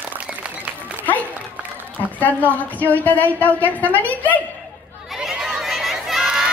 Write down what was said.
はい、たくさんの拍手をいただいたお客様に礼。